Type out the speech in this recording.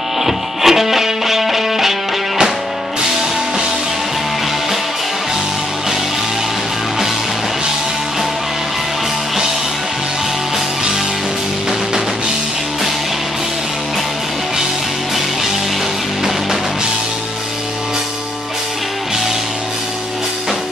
(no speech)